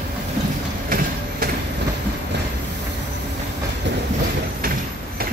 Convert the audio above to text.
(no speech)